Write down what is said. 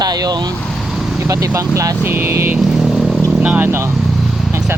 Tayong iba't ibang klase ng ano, ng.